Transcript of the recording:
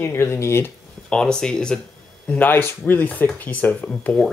You really need, honestly, is a nice, really thick piece of board.